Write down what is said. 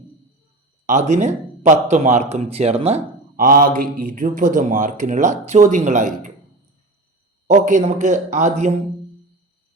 അതിന് 10 മാർക്കും ചേർന്ന് ആകെ 20 മാർക്കിനുള്ള ചോദ്യങ്ങളായിരിക്കും. ഓക്കെ, നമുക്ക് ആദ്യം.